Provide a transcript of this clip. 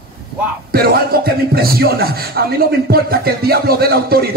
Pero algo que me impresiona, a mí no me importa que el diablo dé la autoridad.